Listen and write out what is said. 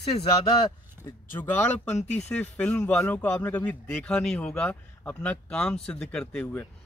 से ज़्यादा जुगाड़पंती से फिल्म वालों को आपने कभी देखा नहीं होगा अपना काम सिद्ध करते हुए।